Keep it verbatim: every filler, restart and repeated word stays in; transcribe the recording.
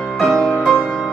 (no speech)